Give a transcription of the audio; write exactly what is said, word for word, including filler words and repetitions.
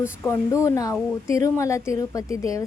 ಮುಗಿಸ್ಕೊಂಡು ನಾವು ತಿರುಮಲ ತಿರುಪತಿ ದೇವಸ್ಥಾನ.